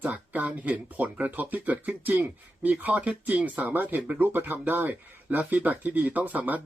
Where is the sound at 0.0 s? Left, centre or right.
Right.